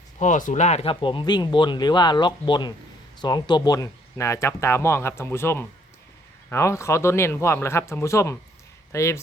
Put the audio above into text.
พ่อสุราชครับผมวิ่งบนหรือว่าล็อกบน 2 ตัวบนนะจับตามองครับท่านผู้ชม เอาขอตัวเน้นพร้อมแล้วครับท่านผู้ชม ถ้า